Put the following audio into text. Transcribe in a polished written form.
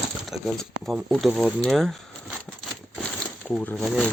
Tak więc wam udowodnię. Kurwa, nie wiem.